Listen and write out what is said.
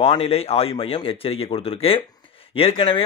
வானிலை ஆய்வு மையம் எச்சரிக்கை கொடுத்திருக்கு. ஏற்கனவே